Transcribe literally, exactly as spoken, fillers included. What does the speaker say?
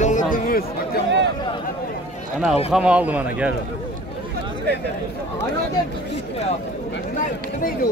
Ana Ilham aldı mana gel.